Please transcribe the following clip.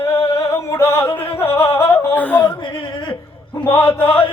મુડાલડીના માતા.